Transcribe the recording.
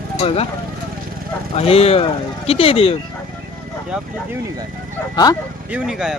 होय का? हे किती आहे ते? ते आपली देवणी काय. हा. देवणी काय.